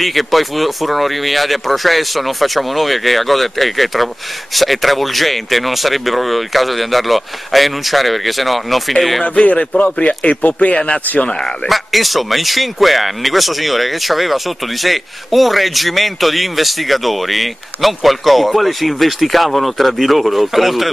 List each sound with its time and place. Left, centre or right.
0.0 s speech: centre
9.2 s speech: left
11.2 s speech: left
11.7 s speech: centre